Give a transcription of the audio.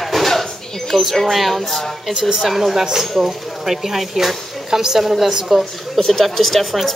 It goes around into the seminal vesicle right behind here. Comes seminal vesicle with the ductus deferens.